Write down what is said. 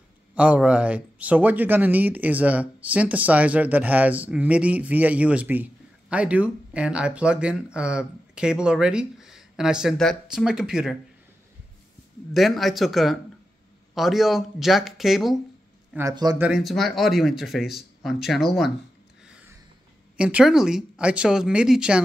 Alright, so what you're gonna need is a synthesizer that has MIDI via USB. I do, and I plugged in a cable already, and I sent that to my computer. Then I took an audio jack cable and I plugged that into my audio interface on channel 1. Internally, I chose MIDI channel.